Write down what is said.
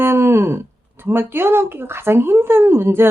정말 뛰어넘기가 가장 힘든 문제.